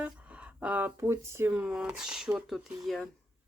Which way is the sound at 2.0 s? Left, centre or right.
Centre.